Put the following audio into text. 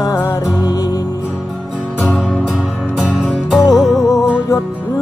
รี โอ้ หยด